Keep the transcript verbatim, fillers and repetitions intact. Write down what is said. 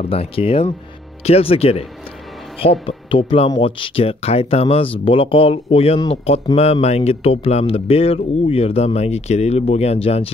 Keyin kelsa kerak. Xo'p, to'plam ochishga qaytamiz. Bo'la qol, o'yin, qotma, menga to'plamni ber. U yerdan menga kerakli bo'lgan jangchi.